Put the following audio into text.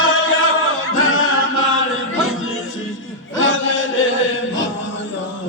আমার মুর্শিদ রে।